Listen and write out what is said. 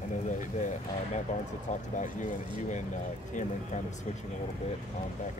I know that Matt Barnes had talked about you and Cameron kind of switching a little bit back.